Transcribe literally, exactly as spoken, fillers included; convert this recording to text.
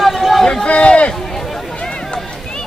Bien, Fe.